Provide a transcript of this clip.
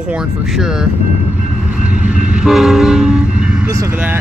Horn for sure. Listen to that.